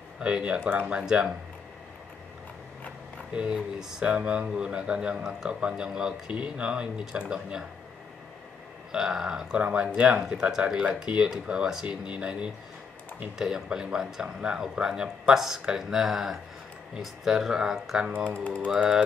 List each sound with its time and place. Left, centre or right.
0.2 s speech: centre
3.3 s speech: centre
8.9 s speech: centre